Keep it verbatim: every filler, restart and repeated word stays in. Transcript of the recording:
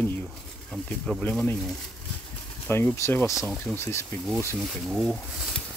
Não tem problema nenhum. Tá em observação, que eu não sei se pegou, se não pegou.